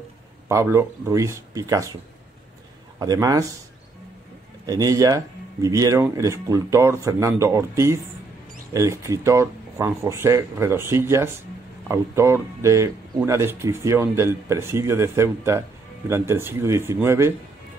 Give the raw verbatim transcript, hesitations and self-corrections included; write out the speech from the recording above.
Pablo Ruiz Picasso. Además, en ella vivieron el escultor Fernando Ortiz, el escritor Juan José Redosillas, autor de una descripción del presidio de Ceuta durante el siglo diecinueve,